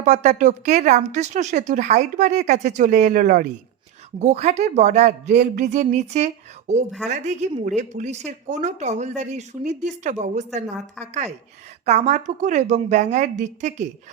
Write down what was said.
নিরাপত্তা টপকে রামকৃষ্ণ সেতুর হাইটবারের কাছে চলে এলো লরি। গোঘাটের বর্ডার রেল ব্রিজের নিচে ও ভেলাদিঘি মোড়ে পুলিশের কোনো টহলদারির সুনির্দিষ্ট ব্যবস্থা না থাকায় কামারপুকুর এবং ব্যাঙাইয়ের দিক থেকে